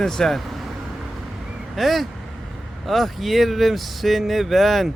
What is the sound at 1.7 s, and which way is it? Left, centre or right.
Speech, centre.